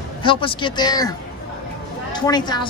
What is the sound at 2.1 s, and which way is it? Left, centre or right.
Speech, centre.